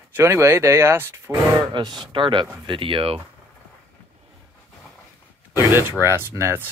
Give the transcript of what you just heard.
So anyway, they asked for a startup video. Look at this rat's nest.